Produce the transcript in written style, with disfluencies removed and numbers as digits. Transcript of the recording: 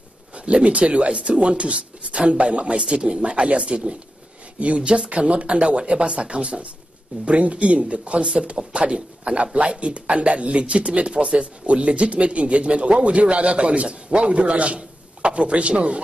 Let me tell you, I still want to stand by my statement, my earlier statement. You just cannot, under whatever circumstance, bring in the concept of pardon and apply it under legitimate process or legitimate engagement. What would you rather call it? What would you rather? Appropriation. No.